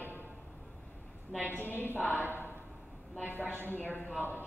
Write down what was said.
1985, my freshman year of college.